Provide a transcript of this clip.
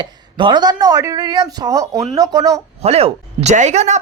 ধনধান্য auditorium সহ অন্য কোনো হলেও জায়গা না।